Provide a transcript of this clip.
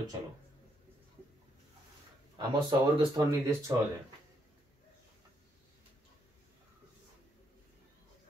ચલો, આમાં સંવર્ગ સ્થળ નિર્દેશ 6 છે.